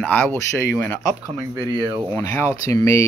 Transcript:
I will show you in an upcoming video on how to make